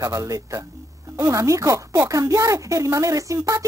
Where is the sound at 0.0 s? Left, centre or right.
Right.